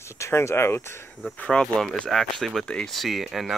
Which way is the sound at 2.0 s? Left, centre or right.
Centre.